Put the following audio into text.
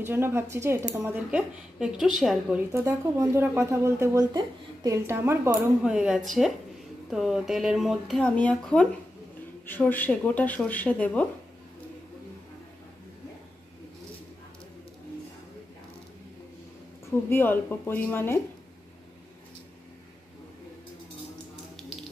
জন্য ভাবছি যে এটা তোমাদেরকে একটু শেয়ার করি। তো দেখো বন্ধুরা, কথা বলতে বলতে তেলটা আমার গরম হয়ে গেছে। তো তেলের মধ্যে আমি এখন সর্ষে, গোটা সর্ষে দেব। খুবই অল্প পরিমাণে।